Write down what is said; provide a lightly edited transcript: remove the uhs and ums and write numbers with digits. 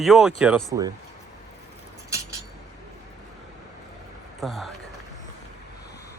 Йолки росли. Так.